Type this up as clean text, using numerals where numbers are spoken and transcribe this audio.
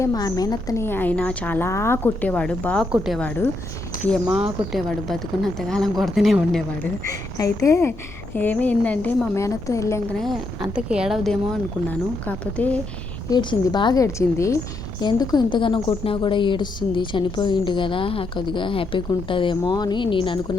మా మేనత్తని ఆయన చాలా కొట్టేవాడు, బాగా కొట్టేవాడు, ఏమా కొట్టేవాడు, బతుకున్నంతకాలం కొడుతూనే ఉండేవాడు. అయితే ఏమైందంటే మా మేనత్త వెళ్ళాకనే అంతకీ ఏడవదేమో అనుకున్నాను. కాకపోతే ఏడ్చింది, బాగా ఏడ్చింది. ఎందుకు ఇంతగానో కొట్టినా కూడా ఏడుస్తుంది, చనిపోయిండు కదా కొద్దిగా హ్యాపీగా ఉంటుందేమో అని నేను అనుకున్నాను.